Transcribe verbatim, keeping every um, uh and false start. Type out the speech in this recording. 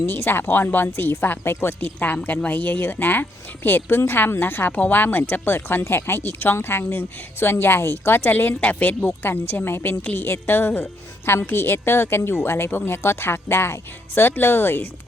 นิสาพรบอลสีฝากไปกดติดตามกันไว้เยอะๆนะ เพจเพิ่งทำนะคะ เพราะว่าเหมือนจะเปิด contact ให้อีกช่องทางหนึ่ง ส่วนใหญ่ก็จะเล่นแต่ Facebook กันใช่ไหมเป็น creator ทำ creator กันอยู่อะไรพวกนี้ก็ทักได้ search เลย